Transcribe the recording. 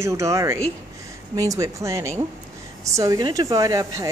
Diary means we're planning. So we're going to divide our page.